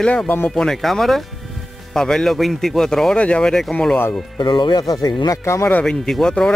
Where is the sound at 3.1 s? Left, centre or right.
Left.